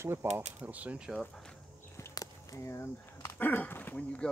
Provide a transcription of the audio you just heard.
Slip off, it'll cinch up, and when you go